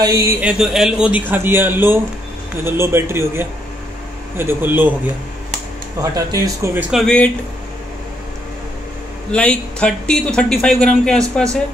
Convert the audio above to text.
ये तो LO दिखा दिया, लो, ये तो लो बैटरी हो गया, ये देखो लो हो गया। तो हटाते हैं इसको। इसका wait like 30 to 35 ग्राम के आसपास है।